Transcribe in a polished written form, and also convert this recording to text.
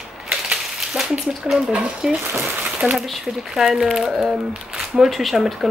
Muffins mitgenommen, der liebt die. Dann habe ich für die Kleine Mulltücher mitgenommen.